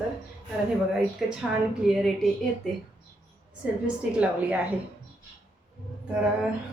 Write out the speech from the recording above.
कारण हे बघा, इतकं छान क्लिअरिटी येते. सेल्फी स्टिक लावली आहे तर.